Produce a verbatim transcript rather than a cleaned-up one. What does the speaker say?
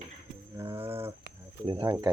อ่า เดินทางไกล